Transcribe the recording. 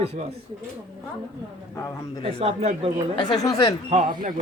আলহামদুলিল্লাহ। আপনি একবার বলেন। আচ্ছা শুনছেন? হ্যাঁ, আপনি একবার।